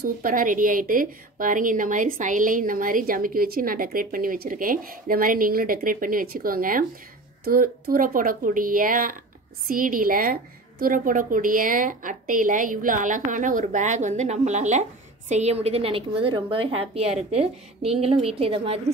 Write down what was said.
சூப்பராக ரெடி ஆகிட்டு பாருங்கள். இந்த மாதிரி சைட்லையும் இந்த மாதிரி ஜமுக்கி வச்சு நான் டெக்கரேட் பண்ணி வச்சுருக்கேன். இந்த மாதிரி நீங்களும் டெக்கரேட் பண்ணி வச்சுக்கோங்க. தூர போடக்கூடிய சீடியில், தூர போடக்கூடிய அட்டையில் இவ்வளோ அழகான ஒரு பேக் வந்து நம்மளால் செய்ய முடியுதுன்னு நினைக்கும் போது ரொம்பவே ஹாப்பியாக இருக்குது. நீங்களும் வீட்டில் இதை மாதிரி.